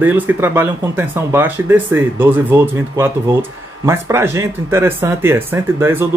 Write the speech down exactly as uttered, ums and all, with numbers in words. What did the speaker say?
Modelos que trabalham com tensão baixa e D C, doze volts, vinte e quatro volts, mas pra gente o interessante é cento e dez ou